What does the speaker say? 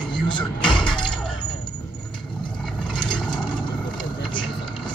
Use a